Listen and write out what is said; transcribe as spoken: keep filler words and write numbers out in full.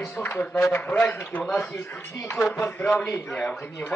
Присутствовать на этом празднике. У нас есть видео поздравления. Внимание!